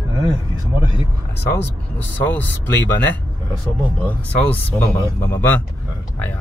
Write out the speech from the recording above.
É, aqui você mora rico. É só os playba, né? É só bambam. Só os bambam, bambam. É. Aí, ó.